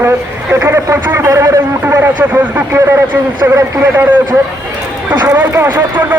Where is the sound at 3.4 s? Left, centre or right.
Right.